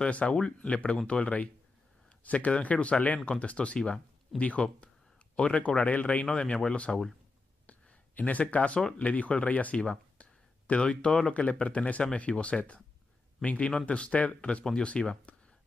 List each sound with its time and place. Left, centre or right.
0.0 s speech: left
6.2 s speech: left
7.6 s a sound: left
8.9 s speech: left
14.6 s speech: centre
14.9 s speech: left